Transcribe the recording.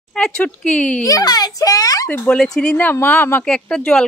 হ্যাঁ ছুটকি, কি হয়েছে? তুই বলেছিলি না মা আমাকে একটা জল।